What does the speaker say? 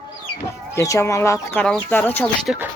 Geçen vallahi karanlıklarda çalıştık.